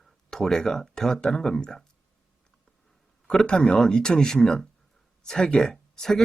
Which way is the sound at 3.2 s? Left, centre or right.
Centre.